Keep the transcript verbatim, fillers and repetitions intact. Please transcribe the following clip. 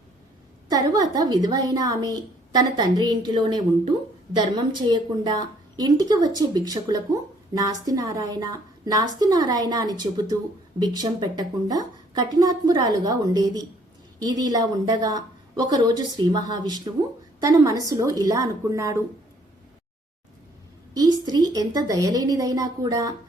తరువాత విధవ అయిన ఆమె తన తండ్రి ఇంటిలోనే ఉంటూ ధర్మం చేయకుండా ఇంటికి వచ్చే భిక్షకులకు నాస్తి నారాయణ, నాస్తి నారాయణ అని చెబుతూ భిక్షం పెట్టకుండా కఠినాత్మురాలుగా ఉండేది. ఇది ఇలా ఉండగా ఒకరోజు శ్రీ మహావిష్ణువు తన మనసులో ఇలా అనుకున్నాడు. ఈ స్త్రీ ఎంత దయలేనిదైనా కూడా.